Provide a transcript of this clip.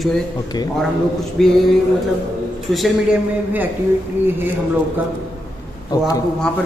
है। और हम लोग कुछ भी मतलब सोशल मीडिया में भी एक्टिविटी है हम लोग का, तो आप वहाँ पर।